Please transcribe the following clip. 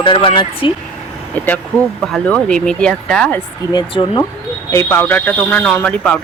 Powder বানাচ্ছি। এটা খুব ভালো রেমেডি একটা স্কিনের জন্য। এই পাউডারটা তোমরা নর্মালি পাউডার।